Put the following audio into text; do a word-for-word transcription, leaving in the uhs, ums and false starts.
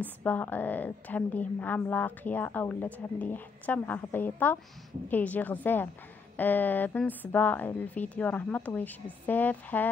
بالنسبة آه، تعمليه مع ملاقيه أو لا تعمليه حتى مع هبيطه كيجي غزال. آه، بالنسبة للفيديو راه ما طويلش بزاف.